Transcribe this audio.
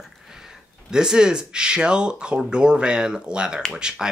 This is Shell Cordovan leather, which I